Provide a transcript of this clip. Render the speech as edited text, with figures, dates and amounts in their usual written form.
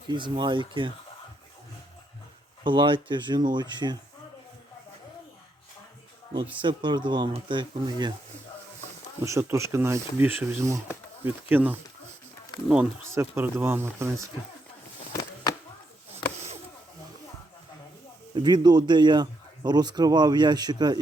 Якісь майки, плаття жіночі. От все перед вами, так як воно є. Ну, ще трошки навіть більше візьму, відкину. Ну, он, все перед вами, в принципі. Відео, де я розкривав ящика.